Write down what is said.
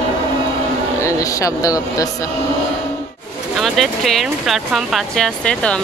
শব্দ করতেছে। আমাদের ট্রেন প্ল্যাটফর্ম 5-এ আছে, তো।